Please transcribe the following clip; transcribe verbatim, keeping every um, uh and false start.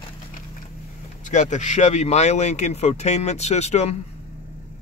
It's got the Chevy MyLink infotainment system.